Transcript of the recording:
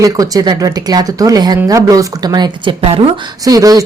వచ్చేటటువంటి క్లాత్తో లెహంగా బ్లౌజ్ కుట్టమని అయితే చెప్పారు. సో ఈరోజు.